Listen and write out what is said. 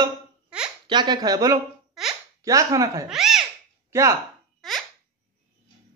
क्या क्या खाया बोलो? क्या खाना खाया? क्या?